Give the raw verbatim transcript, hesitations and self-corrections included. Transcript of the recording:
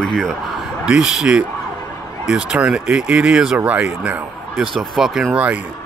Here. This shit is turning, it, it is a riot now. It's a fucking riot.